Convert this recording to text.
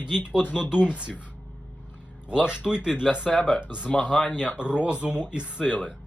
Знайдіть однодумців. Влаштуйте для себе змагання розуму і сили.